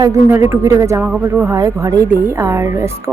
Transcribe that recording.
একদিন ধরে টুকিটাকি জামা কাপড় হয় ঘরেই দেই, আর আজকে।